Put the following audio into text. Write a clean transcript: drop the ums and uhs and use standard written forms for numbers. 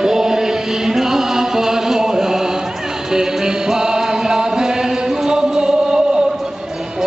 Porti na parola che me parla del tuo amor.